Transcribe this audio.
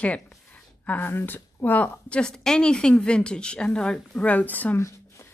Clip and, well, just anything vintage. And I wrote some